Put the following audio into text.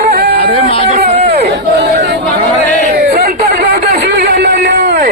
अरे मागे. संतोष भाऊ देशमुख यांना न्याय.